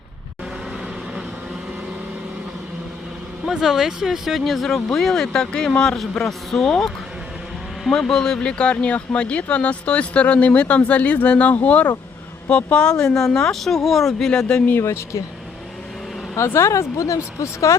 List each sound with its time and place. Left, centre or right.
3.5 s a man's voice: centre; by 11.9 s left
12.7 s speech: centre
14.3 s a man's voice: centre
14.8 s speech: left
16.6 s speech: left